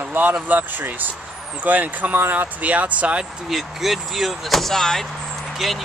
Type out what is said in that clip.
A lot of luxuries. We'll go ahead and come on out to the outside, give you a good view of the side. Again,